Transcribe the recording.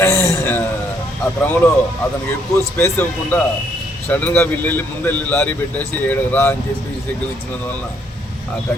ఆ క్రమంలో అతనికి ఎక్కువ స్పేస్ ఇవ్వకుండా సడన్గా వీళ్ళు వెళ్ళి ముందెళ్ళి లారీ పెట్టేసి ఏడకు రా అని చెప్పి సిగ్నల్ ఇచ్చినందువలన ఆ.